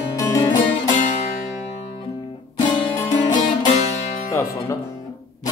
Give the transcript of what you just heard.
Daha sonra.